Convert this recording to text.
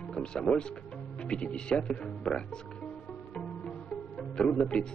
Комсомольск, в 50-х Братск. Трудно представить.